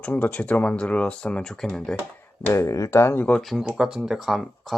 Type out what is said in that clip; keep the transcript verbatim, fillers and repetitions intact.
좀 더 제대로 만들었으면 좋겠는데. 네, 일단 이거 중국 같은 데 가,